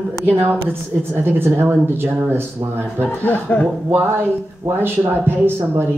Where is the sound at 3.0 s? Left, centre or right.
Left.